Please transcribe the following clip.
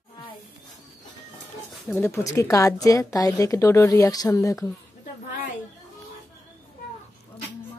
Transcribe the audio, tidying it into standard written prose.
আমাদের পুচকি কাঁদছে, তাই দেখে ডোডোর রিয়াকশন দেখো।